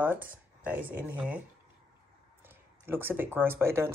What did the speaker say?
That is in here. It looks a bit gross, but it don't